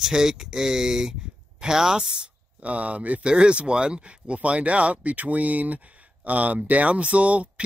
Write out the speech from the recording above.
Take a pass, if there is one, we'll find out, between Damsel